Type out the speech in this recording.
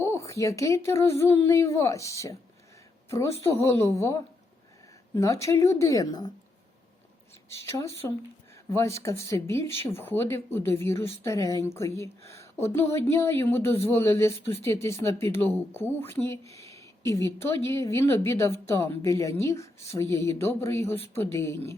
Ох, який ти розумний, Вася! Просто голова, наче людина. З часом Васька все більше входив у довіру старенької. Одного дня йому дозволили спуститись на підлогу кухні, і відтоді він обідав там, біля ніг своєї доброї господині.